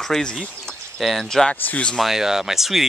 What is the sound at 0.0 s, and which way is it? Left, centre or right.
Speech, centre.